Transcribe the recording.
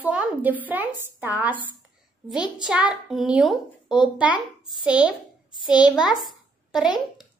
Perform different tasks which are new, open, save, save as, print.